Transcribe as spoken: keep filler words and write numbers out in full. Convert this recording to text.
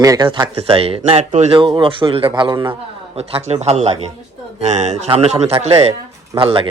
মেয়ের কাছে থাকতে চাই না একটু, ওই যে ওর শরীরটা ভালো না, ও থাকলে ভাল লাগে। হ্যাঁ, সামনে সামনে থাকলে ভাল লাগে।